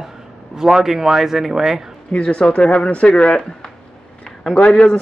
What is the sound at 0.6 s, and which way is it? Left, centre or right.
A man's voice, centre.